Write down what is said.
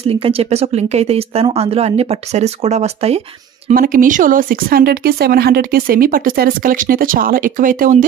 Link అని చెప్పేసి ఒక లింక్ అయితే ఇస్తాను. అందులో అన్ని పట్టు శారీస్ కూడా వస్తాయి. మనకి మీషోలో 600కి 700కి సెమీ పట్టు శారీస్ కలెక్షన్ అయితే చాలా ఎక్కువైతే ఉంది.